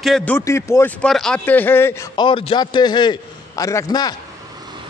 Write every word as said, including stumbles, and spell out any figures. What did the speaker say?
के duty post पर आते हैं और जाते हैं. अरे रखना.